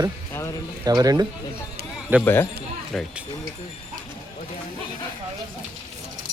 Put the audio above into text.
52 70. Right.